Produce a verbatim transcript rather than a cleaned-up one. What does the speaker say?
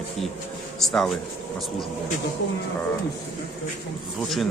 Які стали на службу е, злочинним.